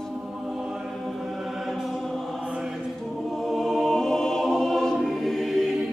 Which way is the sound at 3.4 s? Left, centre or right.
Centre.